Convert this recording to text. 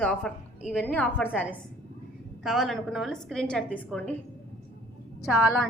Offer, ఇవన్నీ offer saris. కావాలనుకున్న వాళ్ళు స్క్రీన్ షాట్ తీసుకోండి. చాలా.